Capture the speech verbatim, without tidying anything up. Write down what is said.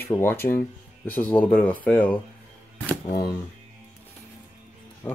For watching. This is a little bit of a fail. Um,